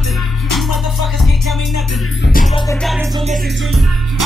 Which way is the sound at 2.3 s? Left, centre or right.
Centre.